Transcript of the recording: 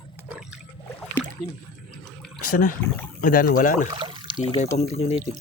Basta na. Ay, dano, wala na. Ibay pa man din yung native.